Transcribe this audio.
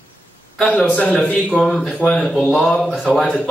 أهلا وسهلا فيكم إخواني الطلاب، أخواتي.